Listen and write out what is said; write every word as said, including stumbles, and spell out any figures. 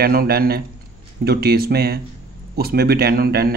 Ten on ten है, जो test में है उसमें भी ten on ten है।